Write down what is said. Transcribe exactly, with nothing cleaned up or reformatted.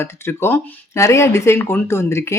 பார்த்துட்ருக்கோம். நிறையா டிசைன் கொண்டு வந்திருக்கேன்.